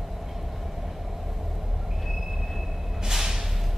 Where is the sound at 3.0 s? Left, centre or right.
Centre.